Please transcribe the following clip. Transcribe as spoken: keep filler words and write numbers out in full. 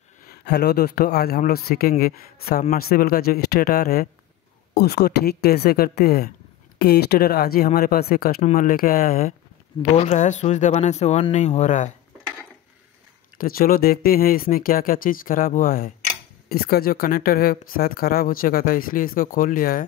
Hello दोस्तों, आज हम लोग सीखेंगे सबमर्सिबल का जो स्टेटर है उसको ठीक कैसे करते हैं। ये स्टेटर आज ही हमारे पास एक कस्टमर लेके आया है, बोल रहा है स्विच दबाने से ऑन नहीं हो रहा है। तो चलो देखते हैं इसमें क्या क्या चीज़ ख़राब हुआ है। इसका जो कनेक्टर है शायद ख़राब हो चुका था, इसलिए इसको खोल लिया है।